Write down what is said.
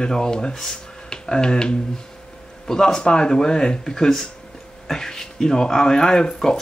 All this. But that's by the way, because, you know, I have got